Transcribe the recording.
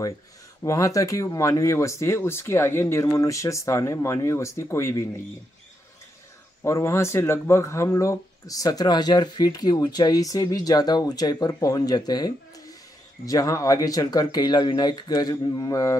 है, वहाँ तक ही मानवीय बस्ती है। उसके आगे निर्मनुष्य स्थान है, मानवीय बस्ती कोई भी नहीं है। और वहाँ से लगभग हम लोग 17,000 फीट की ऊंचाई से भी ज़्यादा ऊंचाई पर पहुँच जाते हैं, जहाँ आगे चलकर कैला विनायक।